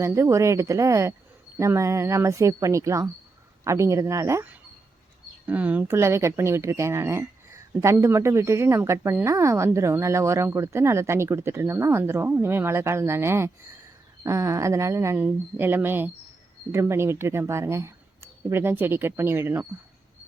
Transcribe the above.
வந்து ஒரே இடத்துல நம்ம நம்ம சேவ் பண்ணிக்கலாம் அப்படிங்கிறதுனால ஃபுல்லாகவே கட் பண்ணி விட்டுருக்கேன் நான். தண்டு மட்டும் விட்டுட்டு நம்ம கட் பண்ணால் வந்துடும். நல்லா உரம் கொடுத்து நல்லா தண்ணி கொடுத்துட்டு இருந்தோம்னா வந்துடும். இனிமேல் மழை காலம் தானே, அதனால் நான் எல்லாமே ட்ரிம் பண்ணி விட்டுருக்கேன் பாருங்கள். இப்படி தான் செடி கட் பண்ணி விடணும்.